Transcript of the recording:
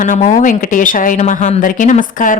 నమో వెంకటేశాయ నమః. అందరికీ నమస్కారం.